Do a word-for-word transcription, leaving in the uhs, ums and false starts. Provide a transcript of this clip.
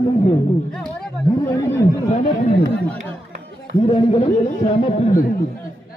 இரு அணிகளும் சம புள்ளி. இரு அணிகளும் சம புள்ளி.